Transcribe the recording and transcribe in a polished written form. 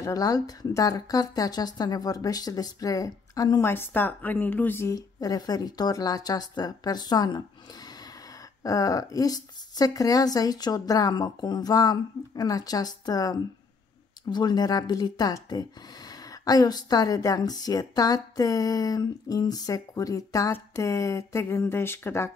Celălalt, dar cartea aceasta ne vorbește despre a nu mai sta în iluzii referitor la această persoană. Se creează aici o dramă cumva în această vulnerabilitate. Ai o stare de anxietate, insecuritate, te gândești că dacă